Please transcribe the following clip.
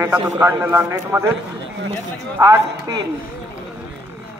नेटातून काढलेला नेटमध्ये 8-3.